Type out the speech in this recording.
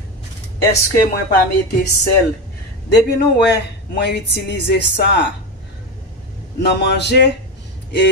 Èske mwen pa mete sèl? Depi nou wè mwen itilize sa nan manje.